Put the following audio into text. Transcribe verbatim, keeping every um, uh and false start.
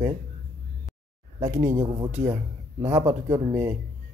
Lakini yenye kuvutia. Na hapa tukiwa tume.